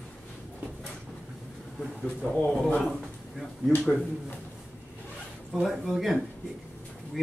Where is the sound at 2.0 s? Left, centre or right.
Left.